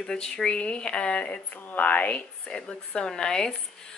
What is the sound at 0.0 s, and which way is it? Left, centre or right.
Speech, centre.